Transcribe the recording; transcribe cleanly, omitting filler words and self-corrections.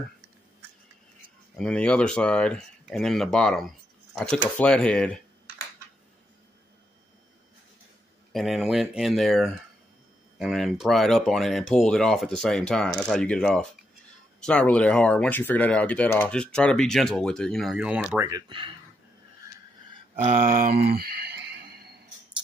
And then the other side, and then the bottom. I took a flathead and then went in there and then pried up on it and pulled it off at the same time. That's how you get it off. It's not really that hard. Once you figure that out, get that off. Just try to be gentle with it. You know, you don't want to break it.